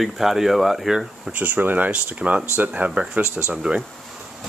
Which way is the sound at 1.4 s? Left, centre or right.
Right.